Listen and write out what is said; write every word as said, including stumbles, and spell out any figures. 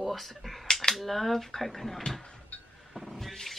Awesome. I love coconut.